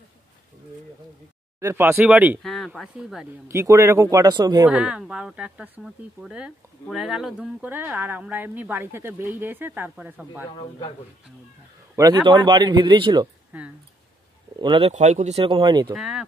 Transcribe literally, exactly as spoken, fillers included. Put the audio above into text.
এদের পাশেই বাড়ি? হ্যাঁ, পাশেই বাড়ি আমার। কি করে এরকম কটার সময় ভেঙে পড়লো? হ্যাঁ, বারোটা একটার সময়তেই পড়ে পড়ে গেল দুম করে। আর আমরা এমনি বাড়ি থেকে বেরিয়ে এসে তারপরে সব বার করলাম। ওরা কি তখন বাড়ির ভিতরেই ছিল? হ্যাঁ। ওনাদের ক্ষয়ক্ষতি সেরকম হয়নি তো? হ্যাঁ।